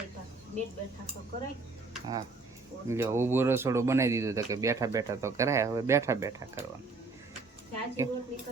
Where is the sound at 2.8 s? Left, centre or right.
Centre.